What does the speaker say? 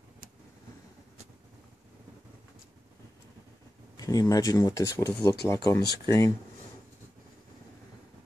Can you imagine what this would have looked like on the screen?